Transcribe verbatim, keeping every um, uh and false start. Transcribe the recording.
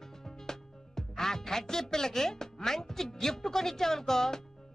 ఆ కచ్చి పిల్లకి మంచి గిఫ్ట్ కొనిచ్చావనుకో.